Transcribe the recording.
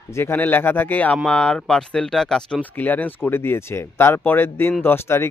যেখানে লেখা থাকে আমার পার্সেলটা কাস্টমস ক্লিয়ারেন্স করে দিয়েছে। তারপরের দিন 10 তারিখ।